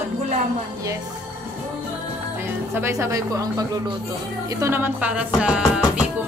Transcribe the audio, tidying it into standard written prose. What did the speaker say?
Gulaman. Yes. Ayan, sabay-sabay po ang pagluluto. Ito naman para sa biko.